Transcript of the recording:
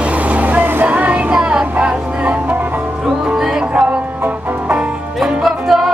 Daj na każdy trudny krok, tylko w to.